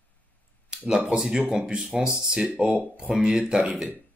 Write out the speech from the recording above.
La procédure Campus France, c'est au premier arrivé.